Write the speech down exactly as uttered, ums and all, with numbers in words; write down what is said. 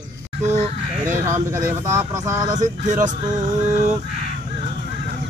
గణేశాంబిక దేవతా ప్రసాద సిద్ధిరస్తు.